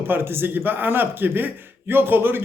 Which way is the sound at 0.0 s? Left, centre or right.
Right.